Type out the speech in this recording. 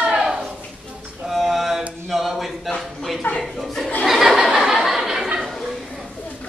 No, that's way too big of a ghost.